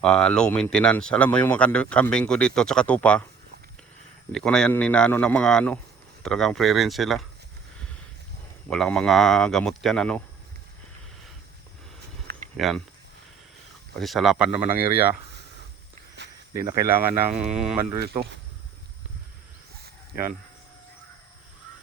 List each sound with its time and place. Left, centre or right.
0.0 s speech: centre
4.3 s speech: centre
8.7 s speech: centre
12.5 s speech: centre
13.9 s speech: centre
16.6 s speech: centre
18.0 s speech: right